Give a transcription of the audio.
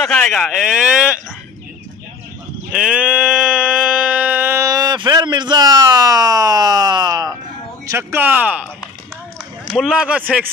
खाएगा। ए ए फिर मिर्जा छक्का, मुल्ला का सिक्स।